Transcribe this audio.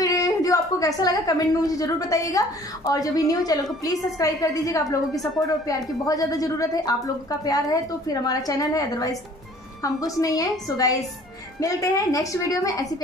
Video आपको कैसा लगा कमेंट में मुझे जरूर बताइएगा, और जो भी न्यू चैनल को प्लीज सब्सक्राइब कर दीजिएगा। आप लोगों की सपोर्ट और प्यार की बहुत ज़्यादा जरूरत है। आप लोगों का प्यार है तो फिर हमारा चैनल है, अदरवाइज हम कुछ नहीं है। सो गाइस मिलते हैं नेक्स्ट वीडियो में ऐसी।